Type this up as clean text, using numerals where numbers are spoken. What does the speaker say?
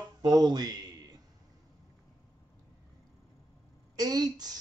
Toffoli. 8